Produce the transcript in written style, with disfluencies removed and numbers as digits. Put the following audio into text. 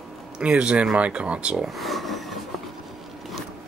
Is in my console.